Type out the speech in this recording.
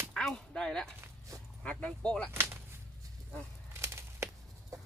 เอาได้แล้ว หักดังโป๊ะละ